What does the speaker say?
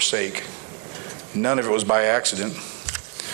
Sake. None of it was by accident.